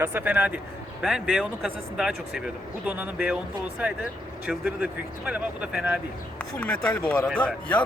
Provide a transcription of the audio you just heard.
Kasa fena değil. Ben V10'un kasasını daha çok seviyordum. Bu donanım V10'da olsaydı çıldırırdık büyük ihtimal ama bu da fena değil. Full metal bu arada. Metal. Yan